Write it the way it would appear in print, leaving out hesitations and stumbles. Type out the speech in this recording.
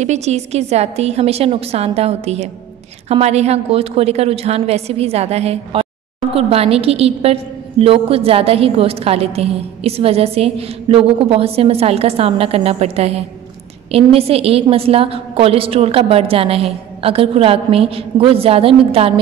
भी चीज़ की ज़्यादती हमेशा नुकसानदेह होती है। हमारे यहाँ गोश्त खोरे का रुझान वैसे भी ज़्यादा है और कुर्बानी की ईद पर लोग कुछ ज़्यादा ही गोश्त खा लेते हैं। इस वजह से लोगों को बहुत से मसाइल का सामना करना पड़ता है। इनमें से एक मसला कोलेस्ट्रॉल का बढ़ जाना है। अगर खुराक में गोश्त ज़्यादा मिकदार में।